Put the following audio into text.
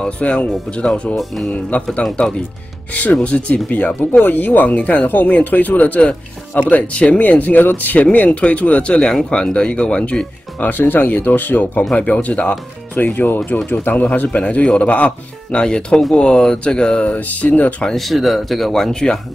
虽然我不知道说，Lockdown 到底是不是禁闭啊？不过以往你看后面推出的这啊，不对，前面应该说前面推出的这两款的一个玩具啊，身上也都是有狂派标志的啊，所以就当做它是本来就有的吧啊。那也透过这个新的传世的这个玩具啊。